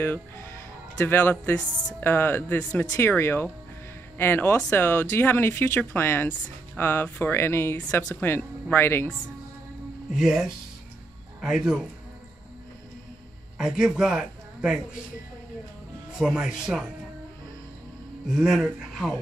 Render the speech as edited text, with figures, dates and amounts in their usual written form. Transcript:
Develop this material? And also, do you have any future plans for any subsequent writings? Yes, I do. I give God thanks for my son, Leonard Howell.